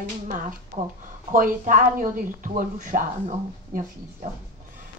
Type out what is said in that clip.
In Marco, coetaneo del tuo Luciano, mio figlio.